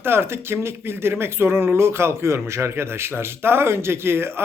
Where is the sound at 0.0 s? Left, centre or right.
Right.